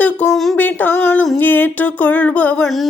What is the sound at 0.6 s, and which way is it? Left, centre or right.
Speech, left.